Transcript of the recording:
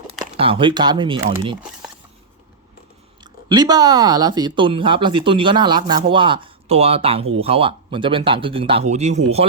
อ้าวเฮ้ยการ์ดไม่มีอ๋ออยู่นี่ Libra ราศีตุลครับราศีตุลนี่ก็น่ารักนะ เพราะว่าตัวต่างหูเขาอะเหมือนจะเป็นต่างกึ่งๆต่างหูจริงหูเขา